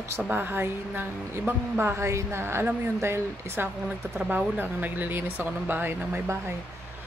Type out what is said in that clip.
Sa bahay ng ibang bahay na alam mo yun, dahil isa akong nagtatrabaho lang, naglilinis ako ng bahay ng may bahay.